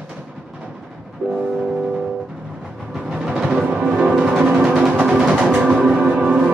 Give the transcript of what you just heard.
(no speech)